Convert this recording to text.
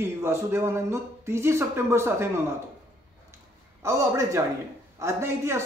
વાસુદેવાનંદનો 3 September સાથેનો નાતો. આવો આપણે જાણીએ આજના ઇતિહાસ.